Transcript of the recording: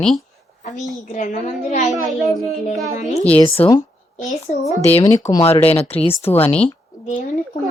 అవి ఈ గ్రంథమందు రాయబడి ఉండట్లేదు కానీ యేసు యేసు దేవుని కుమారుడైన క్రీస్తు అని దేవుని.